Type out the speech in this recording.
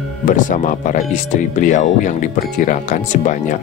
Bersama para istri beliau yang diperkirakan sebanyak